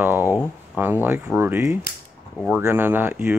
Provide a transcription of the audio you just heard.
So, unlike Rudy, we're gonna not use.